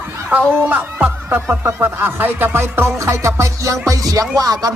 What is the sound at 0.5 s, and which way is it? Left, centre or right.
Speech, right.